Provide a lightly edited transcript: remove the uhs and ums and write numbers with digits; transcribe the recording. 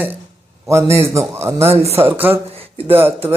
വന്നിരുന്നു. എന്നാൽ സർക്കാർ ഇത് അത്ര.